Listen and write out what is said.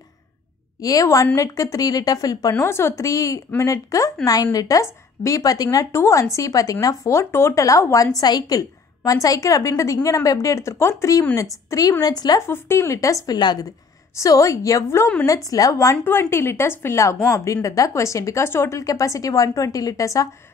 ஏ 1 மினிட்க்கு 3 litre fill பண்ணும். So 3 மினிட்க்கு 9 litres, B பார்த்தீங்கன்னா 2 and C பார்த்தீங்கன்னா 4. டோட்டலாக one cycle. One cycle அப்படின்றது இங்கே நம்ம எப்படி எடுத்திருக்கோம்? 3 மினிட்ஸ். 3 மினிட்ஸில் 15 லிட்டர்ஸ் ஃபில் ஆகுது. ஸோ எவ்வளோ மினிட்ஸில் 120 லிட்டர்ஸ் ஃபில் ஆகும் அப்படின்றது தான் question. Because total capacity 120 லிட்டர்ஸாக.